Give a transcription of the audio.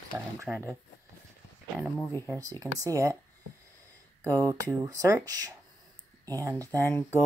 Sorry, I'm trying to move you here so you can see it. Go to search and then go